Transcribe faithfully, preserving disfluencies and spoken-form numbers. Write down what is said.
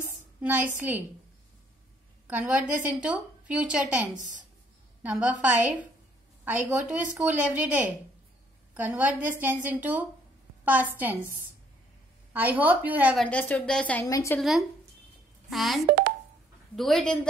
Nicely. Convert this into future tense. Number five, I go to school every day. Convert this tense into past tense. I hope you have understood the assignment, children, and do it in the